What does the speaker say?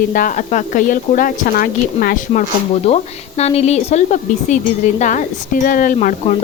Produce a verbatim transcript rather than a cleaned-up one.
ಅಥವಾ ಕೈಯಲ್ಲಿ ಕೂಡ ಚೆನ್ನಾಗಿ ಮ್ಯಾಶ್ ಮಾಡ್ಕೊಬೋದು. ನಾನಿಲ್ಲಿ ಸ್ವಲ್ಪ ಬಿಸಿ ಇದ್ದಿದ್ದರಿಂದ ಸ್ಟಿರರಲ್ಲಿ ಮಾಡಿಕೊಂಡು.